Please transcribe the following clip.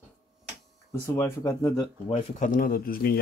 Isı Wi-Fi kartına da düzgün.